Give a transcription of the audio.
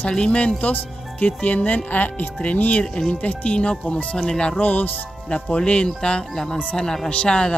Alimentos que tienden a estreñir el intestino, como son el arroz, la polenta, la manzana rallada.